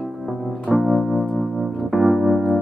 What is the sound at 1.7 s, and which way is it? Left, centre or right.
Keyboard, centre.